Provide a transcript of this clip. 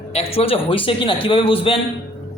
Actual যে হয়েছে কিনা কীভাবে বুঝবেন?